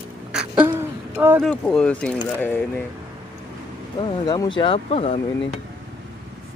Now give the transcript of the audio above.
Aduh, pusing saya ini. Ah, kamu siapa kamu ini?